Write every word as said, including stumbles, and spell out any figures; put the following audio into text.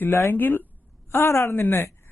ഇല്ല എങ്കിൽ ആരാണ് നിന്നെ?